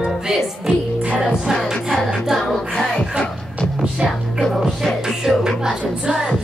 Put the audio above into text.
This beat 太了船，太了，当我开口，像个红线树，把钱赚。